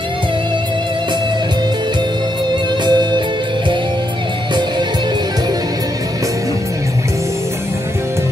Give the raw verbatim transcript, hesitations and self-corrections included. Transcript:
(no speech)